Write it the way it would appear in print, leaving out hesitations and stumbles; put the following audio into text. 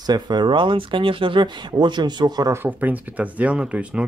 Сета Роллинс, конечно же. Очень все хорошо, в принципе-то, сделано, то есть, ну,